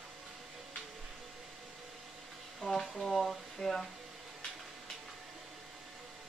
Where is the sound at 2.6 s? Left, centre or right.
Centre.